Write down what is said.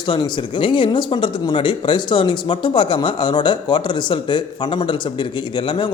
Earnings இருக்கு. நீங்கள் invest பண்ணுறதுக்கு முன்னாடி பிரைஸ் ஏர்னிங்ஸ் மட்டும் பார்க்காம அதனோட quarter result, fundamentals எப்படி இருக்குது, இது எல்லாமே.